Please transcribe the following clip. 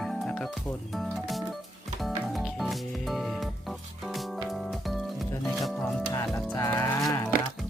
แล้วก็คน โอเค ตอนนี้ก็พร้อมทานแล้วจ้าลาบ